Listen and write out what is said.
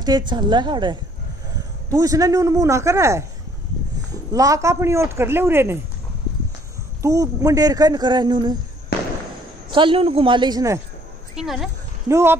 तेज चल रहा है। तू इसने न्यून मुंह ना करे, लाख अपनी ओट कर ले उरे ने। तू मंडेर कहन करे न्यून, चल न्यून घुमा ले इसने। न्यू।